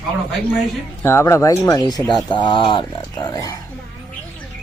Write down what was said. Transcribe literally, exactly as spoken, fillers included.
આપણા ભાગમાં છે. હા, આપણા ભાગમાં જ છે. દાતાર દાતાર.